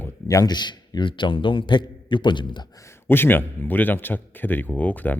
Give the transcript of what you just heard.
양주시 율정동 106번지입니다. 오시면 무료 장착해드리고 그 다음에.